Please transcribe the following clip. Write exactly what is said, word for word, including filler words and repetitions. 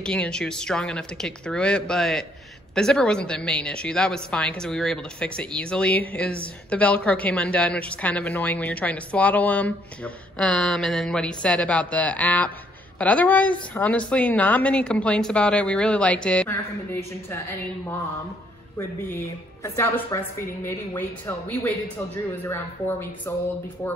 And she was strong enough to kick through it, but the zipper wasn't the main issue. That was fine because we were able to fix it easily. Is the Velcro came undone, which was kind of annoying when you're trying to swaddle them. Yep. Um, and then what he said about the app. But otherwise, honestly, not many complaints about it. We really liked it. My recommendation to any mom would be establish breastfeeding. Maybe wait till, we waited till Drew was around four weeks old before.